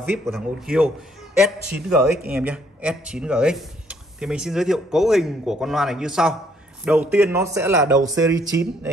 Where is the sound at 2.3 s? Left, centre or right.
Centre.